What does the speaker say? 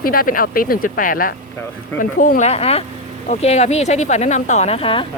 พี่ได้เป็นอัลติส1.8 แล้ว ครับ มันพุ่งแล้วอะโอเคค่ะพี่ใช้ดีฝันแนะนำต่อนะคะ